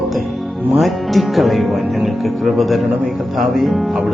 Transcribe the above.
മാറ്റിക്കളയുവാൻ ഞങ്ങൾക്ക് കൃപ തരണമേ കർത്താവേ.